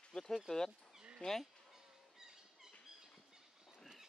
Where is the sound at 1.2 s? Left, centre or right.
Left.